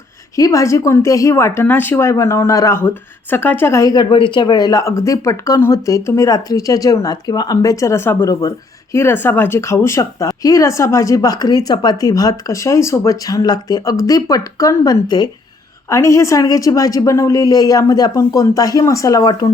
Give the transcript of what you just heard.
ही भाजी कोणत्याही वाटणाशिवाय बनवणार आहोत. सकाळच्या घाई गडबडीच्या वेळेला अगदी पटकन होते. तुम्ही रात्रीच्या जेवणात किंवा आंब्याच्या रसाबरोबर ही रसाभाजी खाऊ शकता. ही रसाभाजी भाकरी, चपाती, भात कशाही सोबत छान लागते, अगदी पटकन बनते. आणि हे सांडग्याची भाजी बनवलेली आहे, यामध्ये आपण कोणताही मसाला वाटून